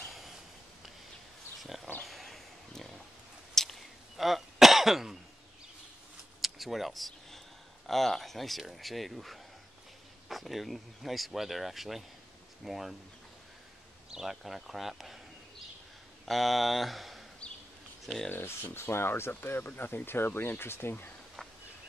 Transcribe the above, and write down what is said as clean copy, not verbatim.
So, yeah. So what else? Ah, it's nice here in the shade. Ooh. It's nice weather, actually. It's warm. All that kind of crap. So yeah, there's some flowers up there, but nothing terribly interesting.